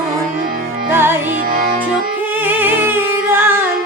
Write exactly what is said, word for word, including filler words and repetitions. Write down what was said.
তাই চোখের।